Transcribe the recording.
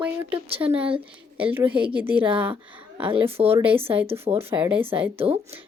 My YouTube channel. ಎಲ್ಲರೂ ಹೇಗಿದ್ದೀರಾ? ಆಗಲೇ 4 ಡೇಸ್ ಆಯಿತು, 4-5 ಡೇಸ್ ಆಯಿತು.